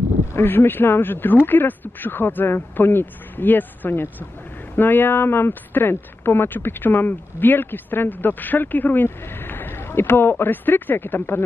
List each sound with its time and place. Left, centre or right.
0.4 s speech: left